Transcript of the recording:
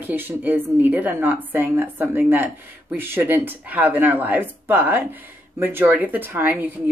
Medication is needed. I'm not saying that's something that we shouldn't have in our lives, but majority of the time you can